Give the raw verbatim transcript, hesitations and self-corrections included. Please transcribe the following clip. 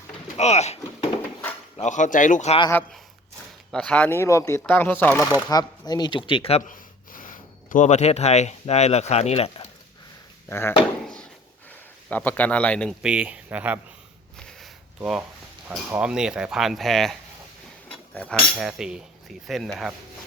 เอ้ย เราเข้าใจลูกค้าครับ ราคานี้รวมติดตั้งทดสอบระบบครับ ไม่มีจุกจิกครับ ทั่วประเทศไทยได้ราคานี้แหละ นะฮะ รับประกันอะไรหนึ่งปีนะครับ ตัวผ่านพร้อมนี่สายพานแพร สายพานแพรสี่สี่เส้นนะครับ